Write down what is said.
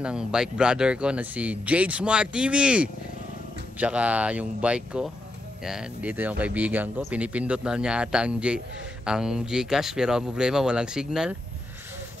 Ng bike brother ko na si Jade Smart TV. Tsaka yung bike ko. Yan, dito yung kaibigan ko. Pinipindot na niya ata ang GCash, pero ang problema, walang signal.